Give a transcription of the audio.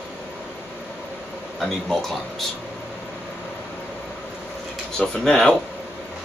I need more clamps. So for now,